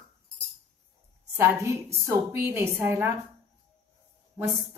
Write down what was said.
साधी सोपी नेसायला मस्त.